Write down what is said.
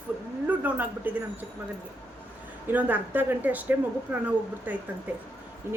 Full down ಆಗಿಬಿಟ್ಟಿದೆ ನಮ್ಮ ಚಿಕ್ಕ ಮಗನಿಗೆ. ಇನ್ನೊಂದು ಅರ್ಧ ಗಂಟೆ ಅಷ್ಟೇ ಮಗು ಪ್ರಾಣ ಹೋಗ್ಬಿಡ್ತಾ ಇತ್ತಂತೆ.